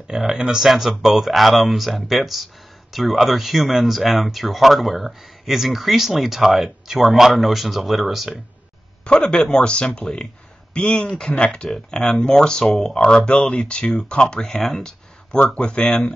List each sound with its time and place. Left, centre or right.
0.1 s speech: centre
0.7 s speech: centre
9.0 s speech: left
11.7 s speech: centre
14.4 s speech: centre; by 16.0 s left